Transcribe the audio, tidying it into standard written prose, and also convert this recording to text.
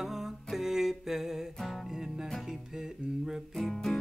Baby, and I keep hitting repeat.